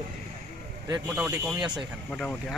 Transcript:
Rate মোটামুটি কমই আছে এখানে। মোটামুটি।